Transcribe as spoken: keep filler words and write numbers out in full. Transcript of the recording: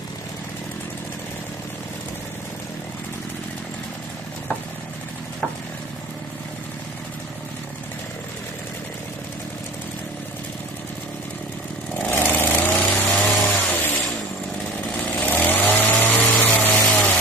(no speech)